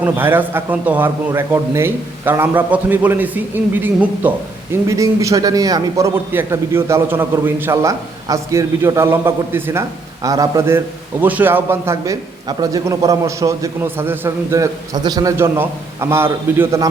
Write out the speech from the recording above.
কোনো ভাইরাস আক্রান্ত হওয়ার কোনো রেকর্ড নেই, কারণ আমরা প্রথমেই বলে নিছি ইনব্রিডিং মুক্ত। ইনব্রিডিং বিষয়টা নিয়ে আমি পরবর্তী একটা ভিডিওতে আলোচনা করব ইনশাল্লাহ। আজকের ভিডিওটা লম্বা করতেছি না। আর আপনাদের অবশ্যই আহ্বান থাকবে, আপনারা যে কোনো পরামর্শ, যে কোনো সাজেশনের জন্য আমার ভিডিওতে নাম।